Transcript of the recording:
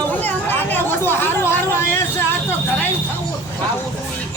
આ તો બધું હારું હારું આયા છે, આ તો ધરાઈને ખાવું. ખાવું છું ઈ.